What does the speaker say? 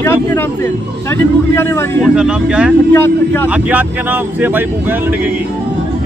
अज्ञात के नाम से सेकंड बुक भी आने वाली है। कौन सा नाम क्या है? अज्ञात। अज्ञात। अज्ञात के नाम से भाई बुक है लड़के की।